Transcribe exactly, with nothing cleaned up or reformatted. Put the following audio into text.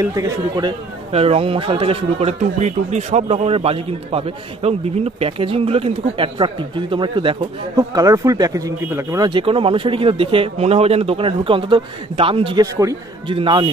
থেকে শুরু করে রং মশাল থেকে শুরু করে তুবড়ি টুবড়ি সব রকমের বাজি কিন্তু পাবে। এবং বিভিন্ন প্যাকেজিংগুলো কিন্তু খুব অ্যাট্রাকটিভ, যদি তোমরা একটু দেখো খুব কালারফুল প্যাকেজিং কিন্তু লাগে, মানে যে কোনো মানুষেরই কিন্তু দেখে মনে হবে যেন দোকানে ঢুকে অন্তত দাম জিজ্ঞেস করি, যদি না নিই।